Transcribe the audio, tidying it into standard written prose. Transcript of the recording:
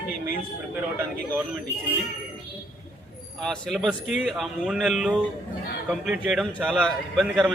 Mains prepare అవ్వడానికి government ఇచ్చింది. ఆ సిలబస్కి ఆ 3 నెలలు కంప్లీట్ చేయడం చాలా ఇబ్బందికరమైన.